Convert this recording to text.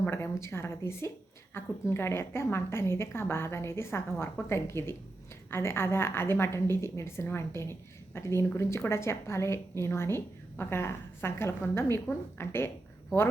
గుమ్మడికాయ ముచ్చి కరగతీసి ఆ కుట్టిన కాడ వేస్తే ఆ మంట అనేది, ఆ బాధ అనేది సగం వరకు తగ్గిది. అదే మటండి ఇది మెడిసిన్ అంటేనే. మరి దీని గురించి కూడా చెప్పాలి నేను అని ఒక సంకల్పంతో మీకు అంటే పూర్వం.